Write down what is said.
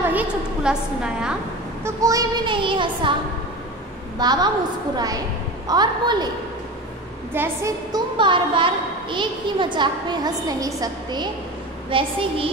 वही चुटकुला सुनाया तो कोई भी नहीं हंसा। बाबा मुस्कुराए और बोले, जैसे तुम बार बार एक ही मजाक में हंस नहीं सकते, वैसे ही।